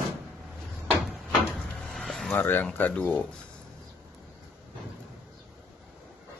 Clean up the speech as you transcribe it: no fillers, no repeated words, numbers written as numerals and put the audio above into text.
Kamar yang kaduo.